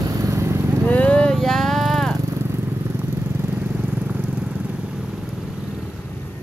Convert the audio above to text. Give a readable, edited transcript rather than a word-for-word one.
Ya.